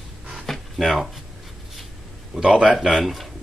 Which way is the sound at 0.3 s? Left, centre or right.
Centre.